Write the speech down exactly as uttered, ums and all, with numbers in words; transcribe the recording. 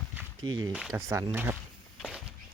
ที่จัดสรรนะครับ